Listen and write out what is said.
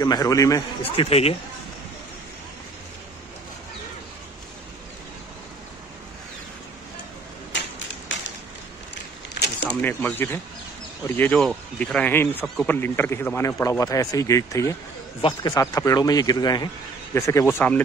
मेहरौली में स्थित है ये। सामने एक मस्जिद है और ये जो दिख रहे हैं इन सबके ऊपर लिंटर किसी ज़माने में पड़ा हुआ था, ऐसे ही गेट थे ये। वक्त के साथ थपेड़ों में ये गिर गए हैं, जैसे कि वो सामने।